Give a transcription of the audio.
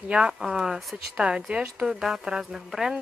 Я сочетаю одежду, да, от разных брендов.